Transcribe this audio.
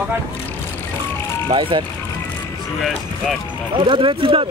Bye sir. Siddharth, wait, Siddharth.